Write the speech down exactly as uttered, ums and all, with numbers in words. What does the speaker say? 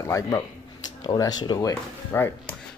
Like, bro, throw that shit away, right?